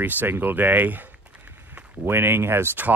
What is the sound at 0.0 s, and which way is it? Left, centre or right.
Speech, right.